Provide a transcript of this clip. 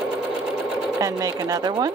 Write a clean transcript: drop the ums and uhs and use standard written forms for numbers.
And make another one.